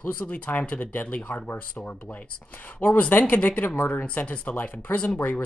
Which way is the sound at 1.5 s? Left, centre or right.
Left.